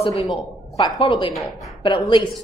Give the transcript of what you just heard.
Possibly more, quite probably more, but at least.